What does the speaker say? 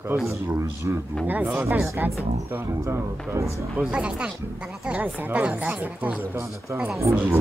Pozdrav iz Nalazi se na tajnoj lokaciji. Pozdrav. Nalazi se na tajnoj lokaciji. Pozdrav na tajnoj lokaciji.